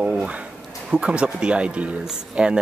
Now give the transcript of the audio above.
Who comes up with the ideas? And